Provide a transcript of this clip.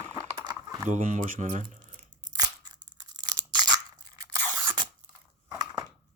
Dolum boş mu hemen?